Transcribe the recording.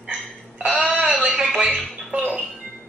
I like my boyfriend.